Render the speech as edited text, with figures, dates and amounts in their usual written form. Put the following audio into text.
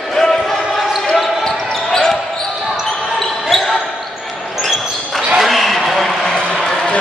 3-point basket.